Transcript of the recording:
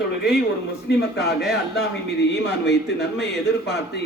தொழுகை ஒரு முஸ்லிமுக்காக அல்லாஹ்வின் மீது ஈமான் வைத்து நன்மையை எதிர்பார்த்து.